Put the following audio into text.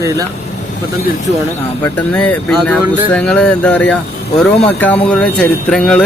പെട്ടെന്ന് തിരിച്ചു പോകണം. പെട്ടെന്ന് പിന്നെ പുസ്തകങ്ങള് എന്താ പറയാ, ഓരോ മക്കാമുകളുടെ ചരിത്രങ്ങള്.